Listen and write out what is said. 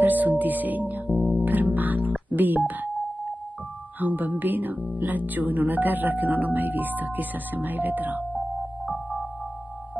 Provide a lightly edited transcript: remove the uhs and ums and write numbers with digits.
Verso un disegno per mano, bimba, a un bambino laggiù in una terra che non ho mai visto, chissà se mai vedrò.